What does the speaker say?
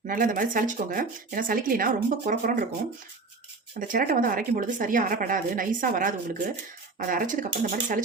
நல்லா இந்த மாதிரி சலிச்சுக்கோங்க. ஏன்னா சலிக்கலினா ரொம்ப குறை குறைன்னு இருக்கும். அந்த சிரட்டை வந்து அரைக்கும் பொழுது சரியாக அரைப்படாது, நைஸாக வராது உங்களுக்கு. அதை அரைச்சதுக்கப்புறம் இந்த மாதிரி.